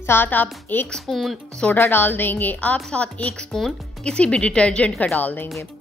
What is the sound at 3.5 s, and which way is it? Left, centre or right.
Speech, centre.